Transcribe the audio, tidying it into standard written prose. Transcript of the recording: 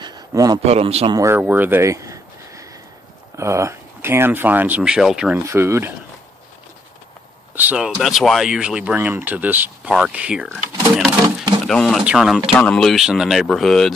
Want to put them somewhere where they can find some shelter and food. So that's why I usually bring them to this park here. You know, I don't want to turn them loose in the neighborhoods.